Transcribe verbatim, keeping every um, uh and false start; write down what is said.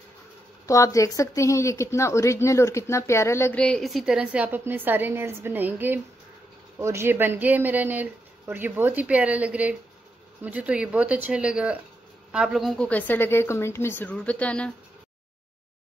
तो आप देख सकते हैं ये कितना ओरिजिनल और कितना प्यारा लग रहा है। इसी तरह से आप अपने सारे नेल्स बनाएंगे। और ये बन गया है मेरा नेल और ये बहुत ही प्यारा लग रहा है। मुझे तो ये बहुत अच्छा लगा। आप लोगों को कैसा लगा कमेंट में ज़रूर बताना।